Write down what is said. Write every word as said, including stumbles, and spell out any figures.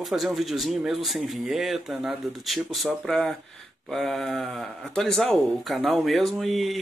Vou fazer um videozinho mesmo sem vinheta, nada do tipo, só pra, pra atualizar o canal mesmo e